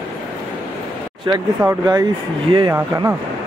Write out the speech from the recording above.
Check this out guys, ये यहाँ का ना।